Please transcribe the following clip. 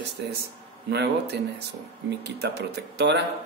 Este es nuevo, tiene su miquita protectora.